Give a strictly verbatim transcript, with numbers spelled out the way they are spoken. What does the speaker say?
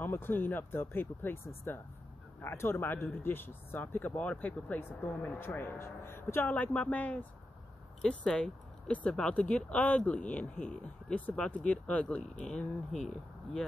I'm gonna clean up the paper plates and stuff. I told him I'd do the dishes, so I pick up all the paper plates and throw them in the trash. But y'all like my mask? It say it's about to get ugly in here. It's about to get ugly in here. Yeah.